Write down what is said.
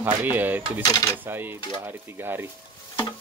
Hari ya itu bisa selesai 2 hari 3 hari.